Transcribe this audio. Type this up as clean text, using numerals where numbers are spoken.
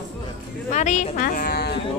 Mari, Mas.